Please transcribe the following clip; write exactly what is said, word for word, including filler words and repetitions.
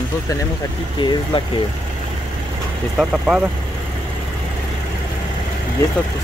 Nosotros tenemos aquí, que es la que está tapada. Y estas pues.